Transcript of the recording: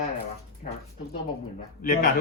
ได้อะไรวะครับทุกตัวบอกหมื่นปะ เรียกการ